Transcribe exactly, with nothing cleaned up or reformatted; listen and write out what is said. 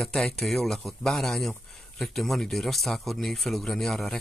A tejtől jól lakott bárányok, rögtön van idő rosszalkodni, felugrani arra a.